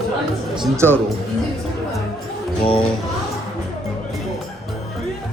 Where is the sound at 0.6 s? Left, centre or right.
Centre.